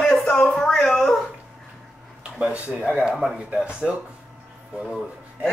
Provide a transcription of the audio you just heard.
This though, for real. But shit, I'm about to get that silk for a little.